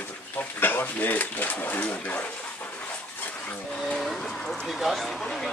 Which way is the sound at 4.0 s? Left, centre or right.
Centre.